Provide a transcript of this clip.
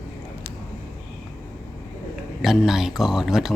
ด้านในก็ต้อง